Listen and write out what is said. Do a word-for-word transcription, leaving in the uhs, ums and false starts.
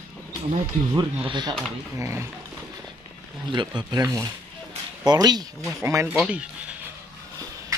Omahe dhuwur ngarepe tak tapi. Hmm. Ndelok babalan wah. Poli, wah pemain poli.